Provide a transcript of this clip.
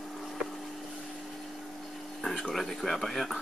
And it's got rid of quite a bit of it.